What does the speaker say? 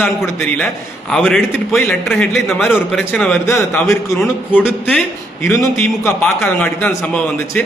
கூட தெரியல. அவர் எடுத்துட்டு போய் லெட்டர் ஹெட்ல இந்த மாதிரி ஒரு பிரச்சனை வருது, அதை தவிர்க்கணும்னு கொடுத்து இருந்தும் திமுக பார்க்காதங்காட்டி தான் அந்த சம்பவம் வந்துச்சு.